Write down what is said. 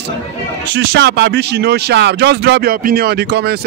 She sharp abi she no sharp? Just drop your opinion on the comment section.